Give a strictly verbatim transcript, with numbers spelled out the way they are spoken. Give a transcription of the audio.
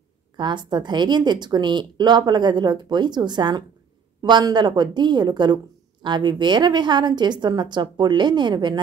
కాస్త ధైర్యం తెచ్చుకుని లోపల గదిలోకి పోయి చూశాను. వందల కొద్దీ ఎలుకలు. అవి వీరవిహారం చేస్తున్న చప్పుళ్లే నేను విన్న.